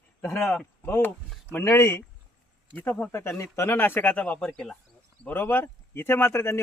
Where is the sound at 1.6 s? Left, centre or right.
Left.